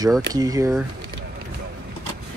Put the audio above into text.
Jerky here.